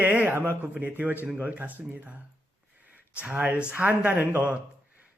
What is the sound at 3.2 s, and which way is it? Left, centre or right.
Speech, centre.